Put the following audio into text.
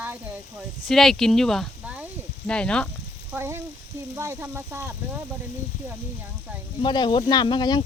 แท้ข่อย สิได้กินอยู่บ่ ได้ ได้เนาะ ข่อยแห้งทิมไว้ธรรมชาติเลยบ่ได้มีเชื้อมีหยังใส่ บ่ได้หดน้ำมันก็ยัง